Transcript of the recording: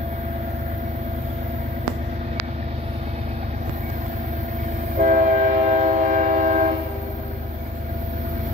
(no speech)